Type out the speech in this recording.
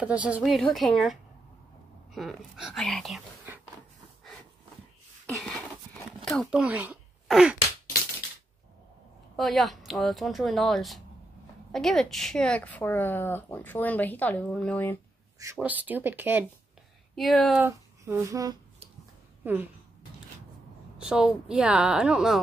But there's this weird hook hanger. I got an idea. Go boomerang. Oh yeah, well, it's $1 trillion. I gave a check for 1 trillion, but he thought it was 1 million. What a stupid kid. Yeah. So, yeah, I don't know.